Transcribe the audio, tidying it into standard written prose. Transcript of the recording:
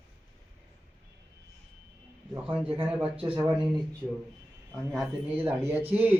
যখন যেখানে বাচ্চা সেবা নিয়ে নিচ্ছ, আমি হাতে নিয়ে যে দাঁড়িয়ে আছি।